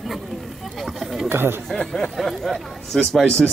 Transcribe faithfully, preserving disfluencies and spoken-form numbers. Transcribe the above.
Is this my sister?